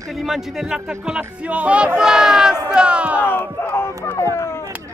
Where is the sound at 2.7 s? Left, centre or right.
Centre.